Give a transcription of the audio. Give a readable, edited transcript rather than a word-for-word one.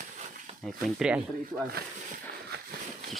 Ay, 0.3 ay. 3 ito ay.